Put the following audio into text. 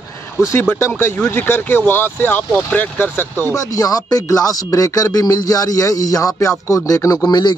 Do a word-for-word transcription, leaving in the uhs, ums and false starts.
उसी बटन का यूज करके वहां से आप ऑपरेट कर सकते हो। उसके बाद यहाँ पे ग्लास ब्रेकर भी मिल जा रही है, यहाँ पे आपको देखने को मिलेगी।